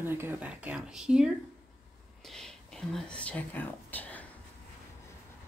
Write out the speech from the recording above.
I'm gonna go back out here and let's check out.